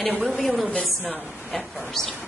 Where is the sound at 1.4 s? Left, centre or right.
Centre.